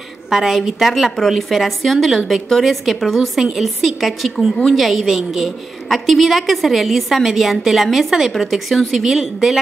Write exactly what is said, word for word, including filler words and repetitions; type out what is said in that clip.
Para evitar la proliferación de los vectores que producen el Zika, chikungunya y dengue, actividad que se realiza mediante la Mesa de Protección Civil de la